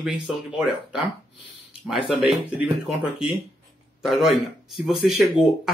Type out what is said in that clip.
Invenção de Morel, tá? Mas também, esse livro de conto aqui tá joinha. Se você chegou